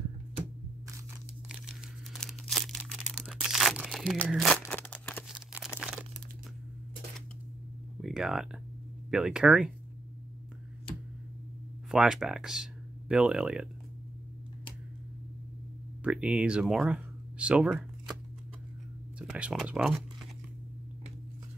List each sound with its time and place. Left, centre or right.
1.5 s crumpling: centre
5.3 s a sound: centre
5.8 s crumpling: centre
8.0 s a sound: centre
9.1 s speech: centre
11.9 s speech: centre
16.0 s speech: centre
19.1 s speech: centre